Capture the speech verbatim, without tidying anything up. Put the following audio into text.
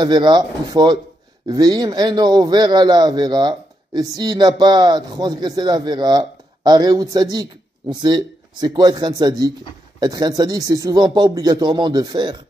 Avera, une faute. Veim eno over ala avera. Et s'il n'a pas transgressé la vera, areu tzadik. On sait, c'est quoi être un tzadik? Être un tzadik, c'est souvent pas obligatoirement de faire.